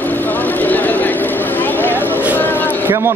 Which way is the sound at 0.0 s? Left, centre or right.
Left.